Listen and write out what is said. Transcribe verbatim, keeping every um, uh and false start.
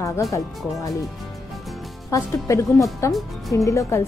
బాగా కలుపుకోవాలి. ఫస్ట్ పెరుగు మొత్తం పిండిలో కలిసి.